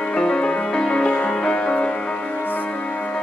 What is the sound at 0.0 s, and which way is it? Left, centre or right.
Music, left.